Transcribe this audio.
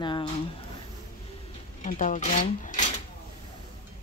Ng, ang tawag yan?